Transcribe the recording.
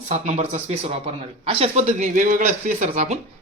7 नंबरचा स्पेसर वापरणार आहे. अशाच पद्धतीने वेगवेगळ्या स्पेसरचा आपण.